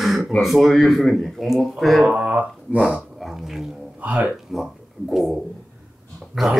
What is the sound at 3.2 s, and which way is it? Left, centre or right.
Speech, centre.